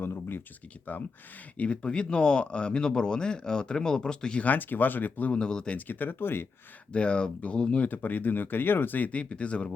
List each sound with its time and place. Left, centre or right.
0.0 s a sound: left
0.9 s speech: left; by 4.4 s centre
4.4 s speech: left
5.3 s speech: centre
5.7 s speech: left
6.9 s speech: left
7.9 s speech: left